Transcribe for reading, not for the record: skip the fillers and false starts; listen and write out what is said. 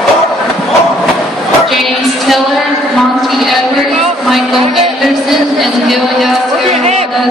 James Tiller, Monty Edwards, Michael Anderson, and Ilya Terada.